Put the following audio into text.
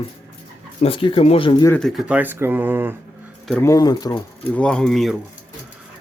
Наскільки можемо вірити китайському термометру і влагоміру?